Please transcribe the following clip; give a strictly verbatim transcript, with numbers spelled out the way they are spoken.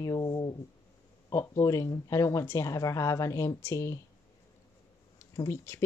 Uploading. I don't want to ever have an empty week.